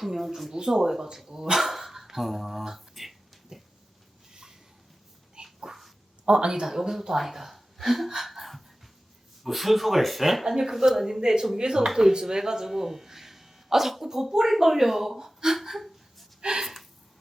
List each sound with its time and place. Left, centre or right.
0.0 s speech: centre
1.5 s dog: centre
4.3 s a sound: centre
5.3 s dog: centre
6.2 s speech: right; by 16.2 s centre
16.4 s a sound: centre